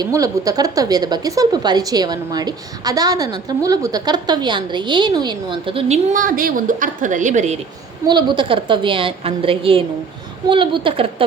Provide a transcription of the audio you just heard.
ಮೂಲಭೂತ ಕರ್ತವ್ಯದ ಬಗ್ಗೆ ಸ್ವಲ್ಪ ಪರಿಚಯವನ್ನು ಮಾಡಿ, ಅದಾದ ನಂತರ ಮೂಲಭೂತ ಕರ್ತವ್ಯ ಅಂದರೆ ಏನು ಎನ್ನುವಂಥದ್ದು ನಿಮ್ಮದೇ ಒಂದು ಅರ್ಥದಲ್ಲಿ ಬರೆಯಿರಿ. ಮೂಲಭೂತ ಕರ್ತವ್ಯ ಅಂದರೆ ಏನು? ಮೂಲಭೂತ ಕರ್ತವ್ಯ.